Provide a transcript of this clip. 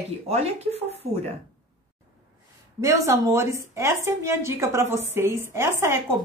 Olha que fofura. Meus amores, essa é a minha dica para vocês. Essa eco